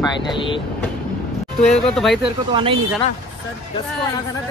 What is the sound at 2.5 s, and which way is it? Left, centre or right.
Speech, right.